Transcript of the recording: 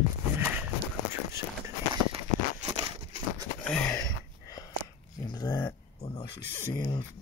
Yeah, Remember that, all nicely sealed.